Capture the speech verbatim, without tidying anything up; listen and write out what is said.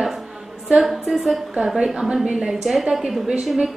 सख्त से सख्त कार्रवाई अमल में लाई जाए ताकि भविष्य में।